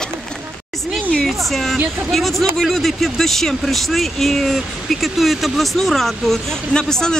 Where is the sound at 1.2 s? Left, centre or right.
Centre.